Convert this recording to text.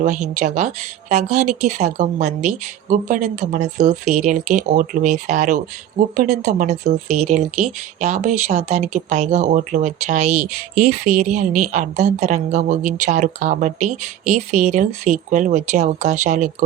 నిర్వహించగా సగానికి సగం మంది గుప్పెడంత మనసు సీరియల్కి ఓట్లు వేశారు. గుప్పెడంత మనసు సీరియల్కి 50%కి పైగా ఓట్లు వచ్చాయి. ఈ సీరియల్ని అర్ధాంతరంగా ముగించారు కాబట్టి ఈ సీరియల్ సీక్వెల్ వచ్చే అవకాశాలు ఎక్కువ.